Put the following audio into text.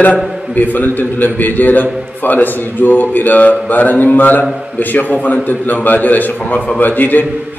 La mbe fanal tentulan be jeela fo ala si jo ila baara ñimmala. Mbe cheikh o fanan tentulan ba jeela, Cheikh Omar Faba Jiite.